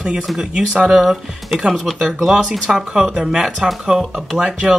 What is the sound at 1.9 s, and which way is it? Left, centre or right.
Speech, centre.